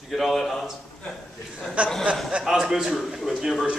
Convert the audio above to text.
You get all that, Hans? Hans Boots with University.